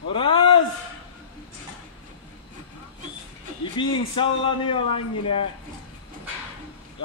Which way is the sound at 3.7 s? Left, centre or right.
Centre.